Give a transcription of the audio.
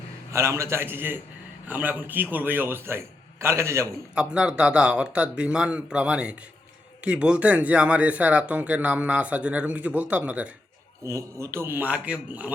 আর আমরা চাইছি যে আমরা এখন কী করবো এই অবস্থায়, কার কাছে যাব? আপনার দাদা অর্থাৎ বিমান প্রামাণিক কি বলতেন যে আমার এসআর আতঙ্কের নাম না আসার জন্য, এরকম কিছু বলতো আপনাদের? ও তো মাকে।